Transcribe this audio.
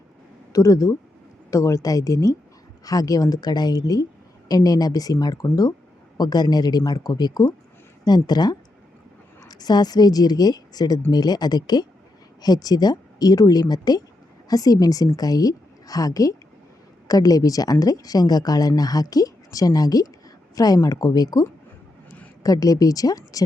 ತುರಿದು ತಗೊಳ್ತಾ ಇದ್ದೀನಿ. ಹಾಗೆ ಒಂದು ಕಡಾಯಲ್ಲಿ ಎಣ್ಣೆನ ಬಿಸಿ ಮಾಡಿಕೊಂಡು ಒಗ್ಗರಣೆ ರೆಡಿ ಮಾಡ್ಕೋಬೇಕು. ನಂತರ ಸಾಸಿವೆ ಜೀರಿಗೆ ಸಿಡಿದ ಮೇಲೆ ಅದಕ್ಕೆ ಹೆಚ್ಚಿದ ಈರುಳ್ಳಿ ಮತ್ತು ಹಸಿ ಮೆಣಸಿನಕಾಯಿ ಹಾಗೆ ಕಡಲೆ ಬೀಜ ಅಂದರೆ ಶೇಂಗಾ ಕಾಳನ್ನು ಹಾಕಿ ಚೆನ್ನಾಗಿ ಫ್ರೈ ಮಾಡ್ಕೋಬೇಕು. ಕಡಲೆ ಬೀಜ.